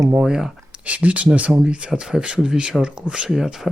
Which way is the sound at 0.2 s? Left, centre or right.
Centre.